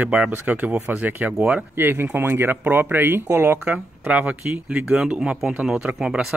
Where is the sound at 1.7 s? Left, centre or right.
Right.